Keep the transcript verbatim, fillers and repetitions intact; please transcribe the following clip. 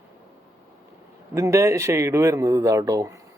ഇതിന്റെ ഷെയ്ഡ് വരുന്നത് ഇതാട്ടോ.